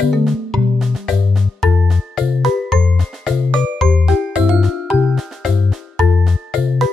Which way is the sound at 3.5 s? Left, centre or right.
Centre.